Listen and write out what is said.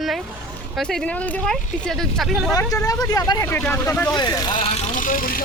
নাই। সেই দিনের মতো যদি হয়, পিছিয়ে চাবি ঘর চলে যাবো, দিয়ে আবার হেঁটে হেঁটে আসবো।